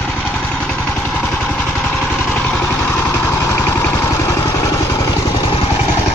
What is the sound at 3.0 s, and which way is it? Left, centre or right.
Vehicle, left.